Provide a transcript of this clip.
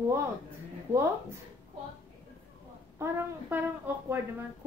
Quote. Quote? Parang awkward naman.